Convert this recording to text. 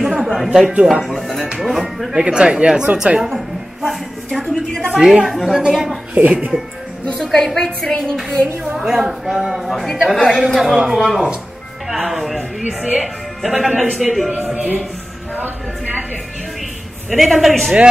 Tight too, ah. Make it tight. Yeah, it's so tight. See? Gusto kayo pa, it's raining keni, oh. Dito po, dito po. You see it? Dapat tanggal steady. It's magic. Pwede tanggal. Yeah.